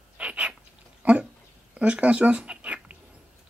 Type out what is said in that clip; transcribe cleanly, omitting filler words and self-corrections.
あれ、よろしくお願いします。